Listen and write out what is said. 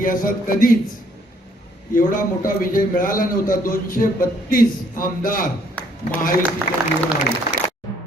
इतिहासात कधीच एवढा मोठा विजय मिळाला नव्हता. 232 आमदार महायुतीचे निवडून आले.